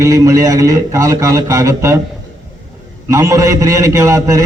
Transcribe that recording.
ಮಳೆ ಆಗಲಿ ಕಾಲ ಕಾಲಕ್ಕೆ ಆಗತ್ತ. ನಮ್ಮ ರೈತರು ಏನು ಕೇಳತ್ತಾರಿ?